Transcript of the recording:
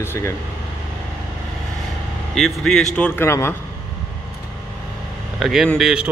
Second. If restore krama, again restore.